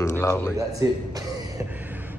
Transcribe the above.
Lovely. That's it.